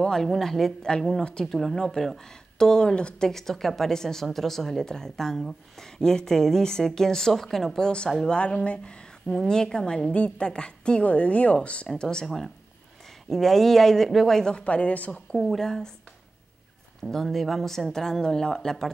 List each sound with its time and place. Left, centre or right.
0.0 s a woman's voice: centre
3.3 s a woman's voice: centre
10.1 s a woman's voice: left
13.3 s a woman's voice: centre; by 15.2 s left
15.3 s a woman's voice: centre
17.0 s a woman's voice: centre